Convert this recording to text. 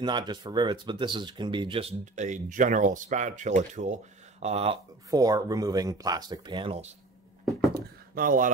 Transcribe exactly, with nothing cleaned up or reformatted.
Not just for rivets, but this is, can be just a general spatula tool uh, for removing plastic panels. Not a lot.